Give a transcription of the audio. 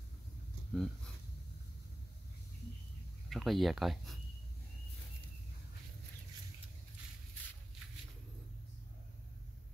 Rất là già cây.